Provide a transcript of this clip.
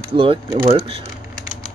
Look, it works.